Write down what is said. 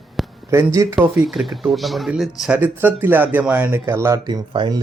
Ranji trophy cricket ടൂർണമെൻറ്റിൽ ചരിത്രത്തിലാദ്യമായാണ് Kerala team ഫൈനലിൽ.